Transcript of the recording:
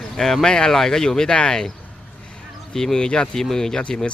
ไม่อร่อยก็อยู่ไม่ได้ ฝีมือยอดฝีมือยอดฝีมือ。